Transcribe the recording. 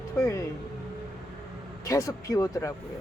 토요일 계속 비 오더라고요.